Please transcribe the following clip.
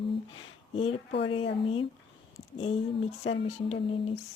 এরপরে আমি এই মিক্সার মেশিনটা নিয়ে নিচ্ছি।